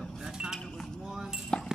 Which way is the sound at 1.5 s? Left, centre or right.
Centre.